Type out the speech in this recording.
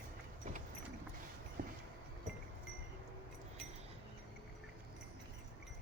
(no speech)